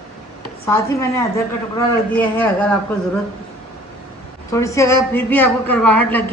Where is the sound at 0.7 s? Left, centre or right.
Centre.